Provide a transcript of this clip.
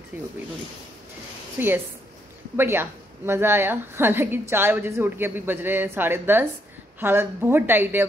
सही हो गई थोड़ी। सो यस, बढ़िया मज़ा आया। हालांकि 4 बजे से उठ के अभी बज रहे हैं 10:30, हालत बहुत टाइट है।